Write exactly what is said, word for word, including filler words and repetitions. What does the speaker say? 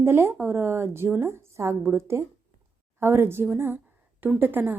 ಇಂದಲೇ ಅವರ ಜೀವನ ಸಾಗ್ಬಿಡುತ್ತೆ. ಅವರ ಜೀವನ ತುಂಟತನ.